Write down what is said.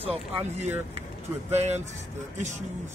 I'm here to advance the issues.